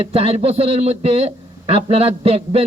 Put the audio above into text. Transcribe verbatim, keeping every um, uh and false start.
চার বছরের মধ্যে আপনারা দেখবেন।